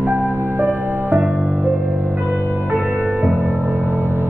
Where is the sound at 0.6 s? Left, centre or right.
Right.